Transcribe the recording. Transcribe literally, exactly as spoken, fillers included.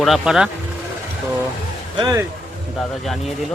পোড়াপাড়া। তো দাদা জানিয়ে দিল।